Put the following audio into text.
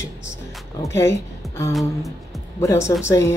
Okay. What else I'm saying?